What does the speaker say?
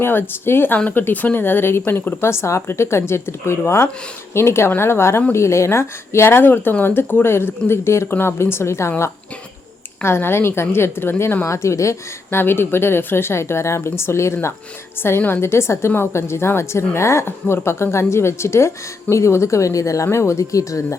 வச்சுட்டு அவனுக்கு டிஃபன் ஏதாவது ரெடி பண்ணி கொடுப்பேன். சாப்பிட்டுட்டு கஞ்சி எடுத்துகிட்டு போயிடுவான். இன்றைக்கி அவனால் வர முடியல. ஏன்னா யாராவது ஒருத்தவங்க வந்து கூட இருந்துக்கிட்டே இருக்கணும் அப்படின்னு சொல்லிட்டாங்களாம். அதனால் நீ கஞ்சி எடுத்துகிட்டு வந்து என்னை மாற்றி விடு, நான் வீட்டுக்கு போய்ட்டு ரெஃப்ரெஷ் ஆகிட்டு வரேன் அப்படின்னு சொல்லியிருந்தான். சரின்னு வந்துட்டு சத்து மாவு கஞ்சி தான் வச்சுருந்தேன். ஒரு பக்கம் கஞ்சி வச்சுட்டு மீதி ஒதுக்க வேண்டியது எல்லாமே ஒதுக்கிட்டு இருந்தேன்.